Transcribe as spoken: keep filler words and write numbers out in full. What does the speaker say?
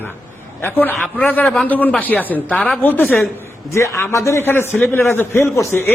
না। এখন আপনারা যারা বান্দরবানবাসী আছেন, তারা বলতেছেন যে আমাদের এখানে ছেলেপেলেরা যে ফেল করছে।